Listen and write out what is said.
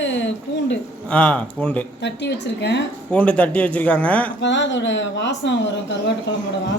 பூண்டு. பூண்டு தட்டி வச்சுருக்கேன். பூண்டு தட்டி வச்சுருக்காங்க. அப்போ தான் அதோட வாசம் வரும், கருவாட்டு குழம்போட வாசம்.